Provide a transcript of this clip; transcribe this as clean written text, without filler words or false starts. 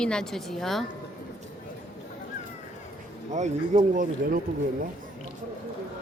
난초지요. 아, 일경과도 내놓고 그랬나?